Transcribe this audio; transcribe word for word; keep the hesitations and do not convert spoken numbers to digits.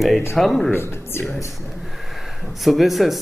eight hundred years. So this has